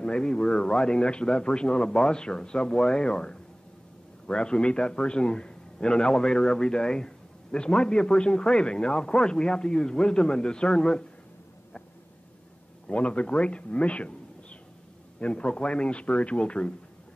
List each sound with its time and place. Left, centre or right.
0.0 s a man's voice: centre
12.8 s a man's voice: left